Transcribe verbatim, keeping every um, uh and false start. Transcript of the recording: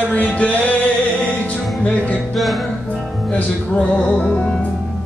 Every day to make it better as it grows.